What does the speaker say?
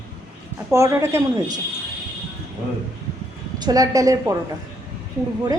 আর পরোটাটা কেমন হয়েছে? ছোলার ডালের পরোটা পুর ভরে।